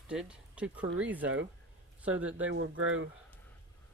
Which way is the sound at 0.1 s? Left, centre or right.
Centre.